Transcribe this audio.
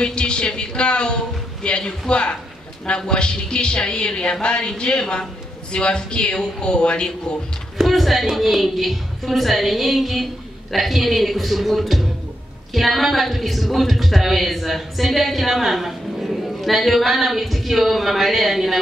Tuitishe vikao vya jukwaa na kuwashirikisha ili habari njema ziwafikie huko waliko. Fursa ni nyingi, fursa ni nyingi, lakini ni kusubutu. Kina mama tukisubutu tutaweza, si ndio kina mama? Na ndio maana mwitikio Mama Lea nina.